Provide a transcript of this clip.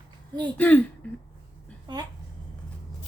Nih.